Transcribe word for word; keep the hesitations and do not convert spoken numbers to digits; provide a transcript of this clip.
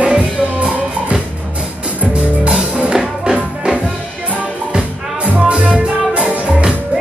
I wanna love you, I wanna love and treat.